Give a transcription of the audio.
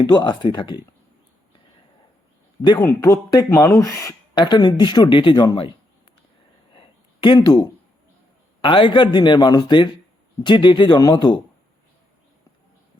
কিন্তু আসতেই থাকে। দেখুন, প্রত্যেক মানুষ একটা নির্দিষ্ট ডেটে জন্মায়, কিন্তু আগেকার দিনের মানুষদের যে ডেটে জন্মাতো।